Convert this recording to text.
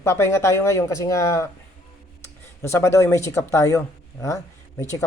Papahinga tayo ngayon kasi nga sa Sabado ay may check up tayo. Ha? May check up.